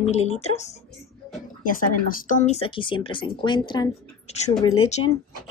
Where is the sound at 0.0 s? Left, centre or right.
Left.